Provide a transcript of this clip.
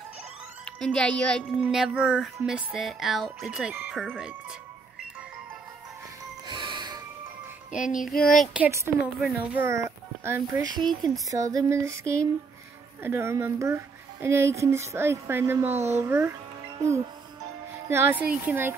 And yeah, you like never miss it out. It's like perfect. And you can like catch them over and over. I'm pretty sure you can sell them in this game. I don't remember. And yeah, you can just like find them all over. Ooh. And also you can like